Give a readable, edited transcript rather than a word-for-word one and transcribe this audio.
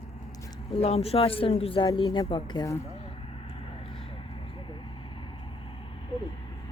Allah'ım şu ağaçların güzelliğine bak ya.